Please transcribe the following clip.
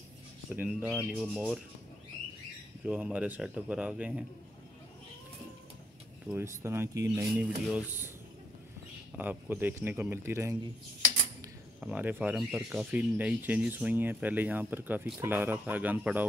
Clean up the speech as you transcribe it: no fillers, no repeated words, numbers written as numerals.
परिंदा न्यू मोर जो हमारे सेटअप पर आ गए हैं। तो इस तरह की नई नई वीडियोस आपको देखने को मिलती रहेंगी। हमारे फार्म पर काफ़ी नई चेंजेस हुई हैं। पहले यहाँ पर काफ़ी खिलारा था, गंद पड़ा।